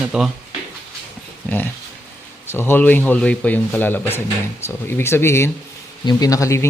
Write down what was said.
Na to. Yeah. So hallway hallway po yung kalalabasan niya. So ibig sabihin, yung pinaka-living